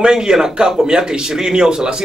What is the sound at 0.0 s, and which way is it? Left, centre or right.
A man's voice, centre.